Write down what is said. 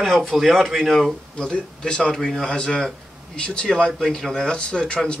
Helpful, the Arduino, well, this Arduino has a, you should see a light blinking on there, that's the